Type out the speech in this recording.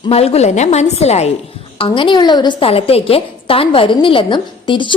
മൽഗുലന് മനസ്സിലായി. അങ്ങനെയുള്ള ഒരു സ്ഥലത്തേക്ക് താൻ വരുന്നില്ലെന്നും തിരിച്ചു